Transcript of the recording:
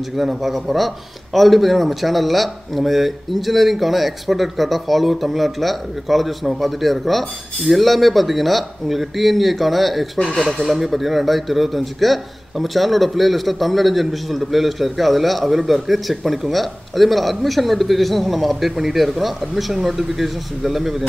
தான் நான் பார்க்க போகிறோம். ஆல்ரெடி பார்த்தீங்கன்னா நம்ம சேனலில் நம்ம இன்ஜினியரிங்கான expected cut off all over தமிழ்நாட்டில் காலேஜஸ் நம்ம பார்த்துட்டே இருக்கிறோம். இது எல்லாமே பார்த்தீங்கன்னா உங்களுக்கு டிஎன்ஏக்கான expected cut off எல்லாமே பார்த்தீங்கன்னா 2025க்கு நம்ம சேனலோட பிளேலிஸ்ட்டில் தமிழ்நாடு அட்மிஷன் சொல்லிட்டு பிளேலிஸ்ட்டில் இருக்குது, அதில் அவைலபிளாக இருக்குது, செக் பண்ணிக்கோங்க. அதே மாதிரி அட்மிஷன் நோட்டிஃபிகேஷன்ஸ் நம்ம அப்டேட் பண்ணிகிட்டே இருக்கிறோம். அட்மிஷன் நோட்டிஃபிகேஷன்ஸ் இது எல்லாமே பார்த்தீங்கன்னா.